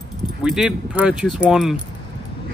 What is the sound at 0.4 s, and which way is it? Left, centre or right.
Speech, centre.